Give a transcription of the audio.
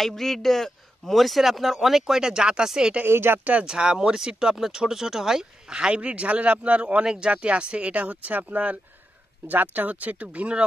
Hybrid মরিচের আপনার অনেক কয়টা জাত আছে। এটা এই জাতটা মরিচ একটু আপনার ছোট ছোট হয়। হাইব্রিড ঝালের আপনার অনেক জাতি আছে। এটা হচ্ছে আপনার জাতটা হচ্ছে একটু ভিন্ন।